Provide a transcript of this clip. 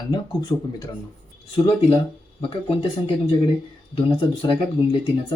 खूप सोपं मित्रांनो. सुरुवातीला बघा कोणत्या संख्या तुमच्याकडे, 2चा दुसरा घात गुणिले 3चा.